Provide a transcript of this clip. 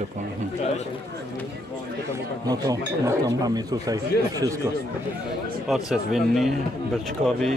No to mamy tutaj to wszystko. Ocet winny, beczkowy.